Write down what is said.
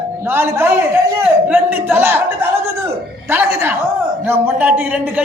நாலு கை, ரெண்டு தலை. ரெண்டு தலைக்குது. தலைக்குதா? என் பொண்டாட்டிக்கு ரெண்டு கை.